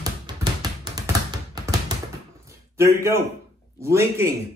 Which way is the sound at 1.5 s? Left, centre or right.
Centre.